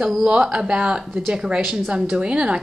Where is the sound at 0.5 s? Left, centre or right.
Centre.